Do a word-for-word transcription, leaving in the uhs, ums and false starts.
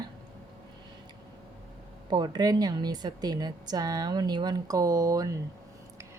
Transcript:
โปรดเล่นอย่างมีสตินะจ๊ะ วันนี้วันโกน